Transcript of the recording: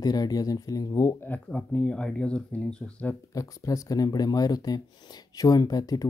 Their ideas and feelings, वो अपनी ideas और फीलिंग्स को एक्सप्रेस करने में बड़े माहिर होते हैं। Show empathy.